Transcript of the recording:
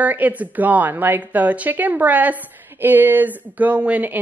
It's gone. Like the chicken breast is going.